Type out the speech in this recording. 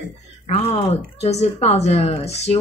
然后就是抱着希。